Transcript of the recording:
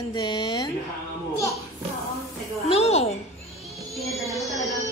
And then, no!